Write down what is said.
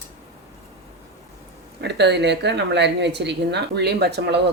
അടുത്തതിലേക്ക് നമ്മൾ അരിഞ്ഞു വെച്ചിരിക്കുന്ന ഉള്ളിയും പച്ചമുളകും.